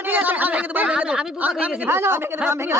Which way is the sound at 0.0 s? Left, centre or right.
Right.